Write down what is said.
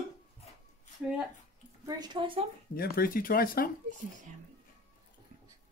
Should we let Bruce try some? Yeah, Brucey, try some.